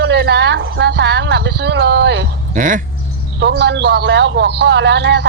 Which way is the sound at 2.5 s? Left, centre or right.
Right.